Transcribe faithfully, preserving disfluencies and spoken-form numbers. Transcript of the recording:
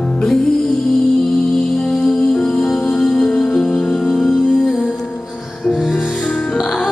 Bleed.